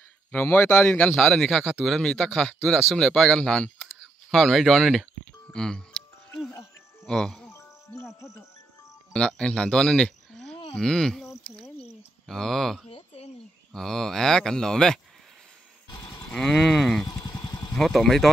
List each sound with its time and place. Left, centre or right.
0.3 s speech: left
0.7 s a man's voice: centre
4.3 s speech: centre
5.5 s music: centre
7.1 s a man's voice: centre
7.5 s cricket: left
9.1 s speech: centre
12.3 s a man's voice: centre
16.3 s a man's voice: centre
17.0 s vehicle: left
17.7 s speech: centre